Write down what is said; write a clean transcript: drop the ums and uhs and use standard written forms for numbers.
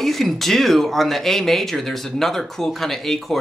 You can do on the A major, there's another cool kind of A chord.